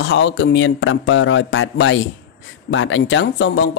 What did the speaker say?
ហូគឺមាន783។ បាទអញ្ចឹងសូមបង